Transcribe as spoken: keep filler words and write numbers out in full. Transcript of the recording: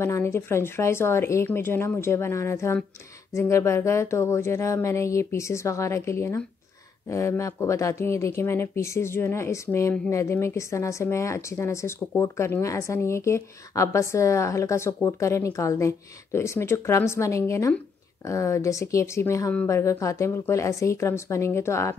बनानी थी French fries और एक में जो है ना मुझे बनाना था जिंगर बर्गर। तो वो जो है ना मैंने ये पीसेस वगैरह के लिए ना मैं आपको बताती हूँ। ये देखिए मैंने पीसेस जो है ना इसमें मैदे में किस तरह से मैं अच्छी तरह से इसको कोट कर रही हूँ। ऐसा नहीं है कि आप बस हल्का सा कोट करें निकाल दें। तो इसमें जो क्रम्स बनेंगे ना, जैसे के एफ सी में हम बर्गर खाते हैं बिल्कुल ऐसे ही क्रम्स बनेंगे। तो आप।